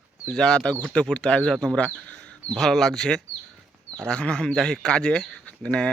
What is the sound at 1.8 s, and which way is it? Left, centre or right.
Speech, left.